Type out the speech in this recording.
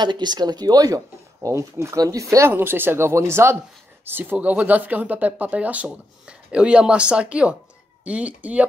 Aqui esse cano aqui hoje, ó, um cano de ferro, não sei se é galvanizado. Se for galvanizado, fica ruim para pegar a solda. Eu ia amassar aqui, ó, e ia.